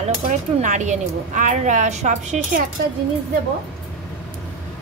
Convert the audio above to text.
ভালো করে একটু নাড়িয়ে নেব। আর সবশেষে একটা জিনিস দেব।